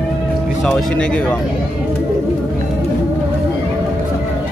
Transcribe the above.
Pisau sini iki, Bang.